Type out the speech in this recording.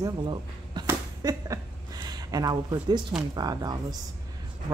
Envelope. And I will put this $25.